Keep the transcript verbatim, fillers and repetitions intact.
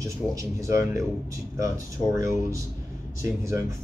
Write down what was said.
Just watching his own little t- uh, tutorials, seeing his own.